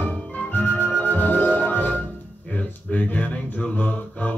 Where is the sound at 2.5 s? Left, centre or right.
Left.